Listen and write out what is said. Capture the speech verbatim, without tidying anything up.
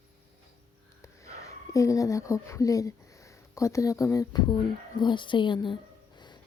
এগুলা দেখো ফুলের কত রকমের ফুল ঘর সাজানোর।